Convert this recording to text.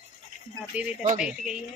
भाभी भी इधर बैठ गई है।